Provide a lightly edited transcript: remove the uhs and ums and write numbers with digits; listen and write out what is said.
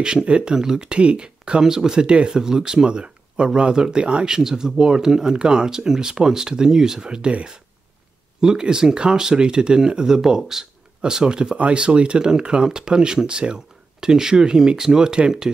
It and Luke take comes with the death of Luke's mother, or rather the actions of the warden and guards in response to the news of her death. Luke is incarcerated in The Box, a sort of isolated and cramped punishment cell, to ensure he makes no attempt to